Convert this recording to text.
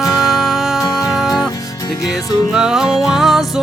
တကယ်ဆိုငါဘဝဆိ